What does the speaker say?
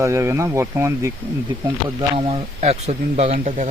যাবে না। বর্তমান দীপঙ্কর দা আমার 100 দিন বাগানটা দেখা।